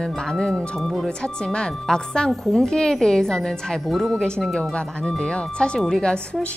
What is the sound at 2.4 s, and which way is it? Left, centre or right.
Speech, centre.